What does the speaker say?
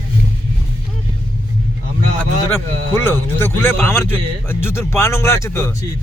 আমরা আবার জুতোটা খুললো, জুতো খুলে আমার জুতোর পা নোংরা আছে তো।